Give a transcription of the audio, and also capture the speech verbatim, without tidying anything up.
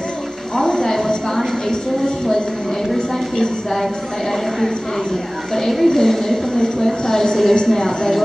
Armour Day was fine and Easter was pleasant, and every Saint Peter's Day they ate up his pheasant. But every who knew from their twelve toes to their snout they were.